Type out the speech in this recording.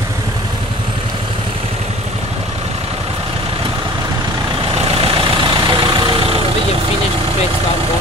I think you've finished press that.